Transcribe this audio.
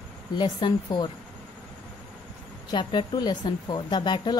Lesson 4. Chapter 2, Lesson 4. The Battle